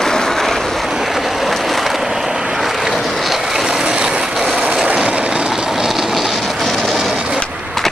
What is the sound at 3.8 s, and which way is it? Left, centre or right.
Vehicle, centre.